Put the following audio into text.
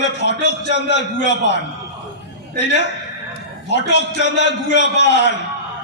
ফটক চান্দার গুয়া পান, তাই না? ফটক চান্দা গুয়া পান।